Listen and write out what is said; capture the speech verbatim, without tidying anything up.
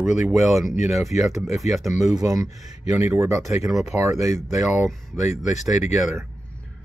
Really well, and you know, if you have to if you have to move them, you don't need to worry about taking them apart. They they all they they stay together.